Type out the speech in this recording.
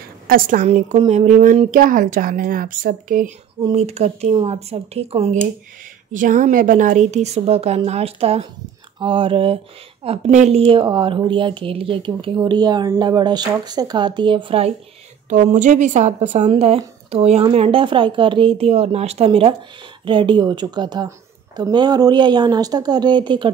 अस्सलाम वालेकुम एवरीवन, क्या हाल चाल हैं आप सबके। उम्मीद करती हूँ आप सब ठीक होंगे। यहाँ मैं बना रही थी सुबह का नाश्ता और अपने लिए और हुरिया के लिए, क्योंकि हुरिया अंडा बड़ा शौक़ से खाती है फ्राई, तो मुझे भी साथ पसंद है। तो यहाँ मैं अंडा फ्राई कर रही थी और नाश्ता मेरा रेडी हो चुका था। तो मैं और हुरिया यहाँ नाश्ता कर रहे थे।